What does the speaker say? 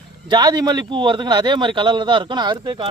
ஜாதி மல்லி பூ வருதுங்களா, அதே மாதிரி கலரில் தான் இருக்கும். நான் அறுத்தே.